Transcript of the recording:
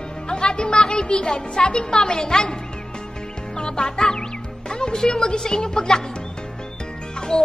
Ang ating mga kaibigan sa ating pamayanan. Mga bata, anong gusto niyo maging sa inyong paglaki? Ako.